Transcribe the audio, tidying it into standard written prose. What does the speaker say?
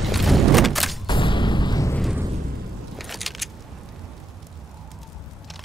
(no speech)